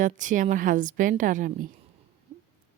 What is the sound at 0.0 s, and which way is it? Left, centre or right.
A woman's voice, right.